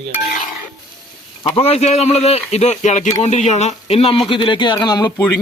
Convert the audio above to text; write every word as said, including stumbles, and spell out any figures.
അപ്പൊ ഗൈസ്, നമ്മളിത് ഇത് ഇളക്കിക്കൊണ്ടിരിക്കുകയാണ്. ഇനി നമുക്ക് ഇതിലേക്ക് ചേർക്കണം നമ്മൾ പുഴുങ്ങി.